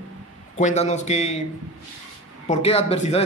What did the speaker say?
Cuéntanos por qué adversidades.